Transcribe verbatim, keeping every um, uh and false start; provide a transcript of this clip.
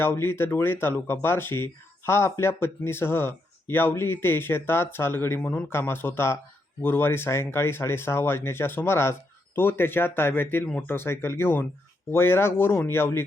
यावली तडोळे, तालुका बार्शी हा आपल्या पत्नीसह यावली येथे शेतात सालगडी म्हणून कामास होता. गुरुवारी सायंकाळी साडेसहा वाजण्याच्या सुमारास तो त्याच्या ताब्यातील मोटरसायकल घेऊन वैरागवरून यावली.